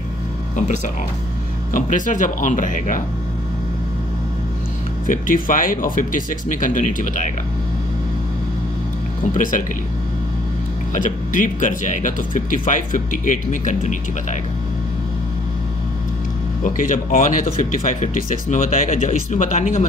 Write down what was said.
Compressor on, compressor जब on रहेगा 55 और 56 में कंटिन्यूटी बताएगा कंप्रेसर के लिए, और जब ट्रिप कर जाएगा तो 55 58 में कंटिन्यूटी बताएगा। ओके, जब ऑन है तो 55 56 में बताएगा। जब इसमें बताने का